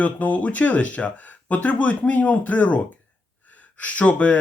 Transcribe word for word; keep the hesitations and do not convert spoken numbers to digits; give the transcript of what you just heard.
Льотного училища потребують мінімум три роки, щоб.